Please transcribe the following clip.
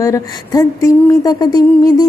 తద్దిమ్మి తక దిమ్మి.